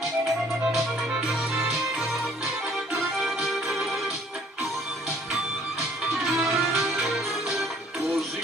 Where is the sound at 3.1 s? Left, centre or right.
Centre.